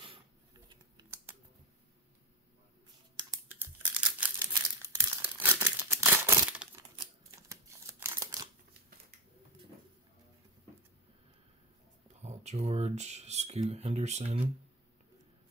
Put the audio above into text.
Paul George, Scoot Henderson.